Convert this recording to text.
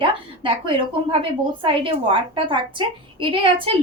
দেখো, এরকম ভাবে বোথ সাইডে ওয়ার্কটা থাকছে। এটাই আছে।